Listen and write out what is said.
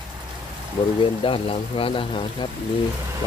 บริเวณด้านหลังร้านอาหารครับมี